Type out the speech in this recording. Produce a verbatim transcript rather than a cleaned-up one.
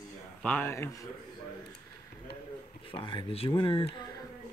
Five. Five is your winner.